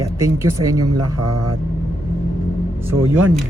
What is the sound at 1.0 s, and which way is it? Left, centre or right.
Speech, right.